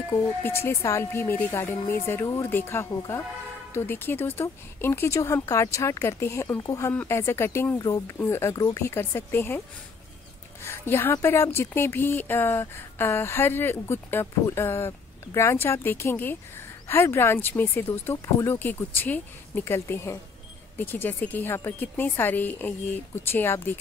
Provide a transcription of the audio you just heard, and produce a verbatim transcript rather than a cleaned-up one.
को पिछले साल भी मेरे गार्डन में ज़रूर देखा होगा। तो देखिए दोस्तों, इनकी जो हम काट छाट करते हैं उनको हम as a cutting grow grow भी कर सकते हैं। यहाँ पर आप जितने भी आ, आ, हर फूल ब्रांच आप देखेंगे, हर ब्रांच में से दोस्तों फूलों के गुच्छे निकलते हैं। देखिए जैसे कि यहाँ पर कितने सारे ये गुच्छे आप देख।